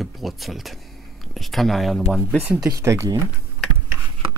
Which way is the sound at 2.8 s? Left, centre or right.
Right.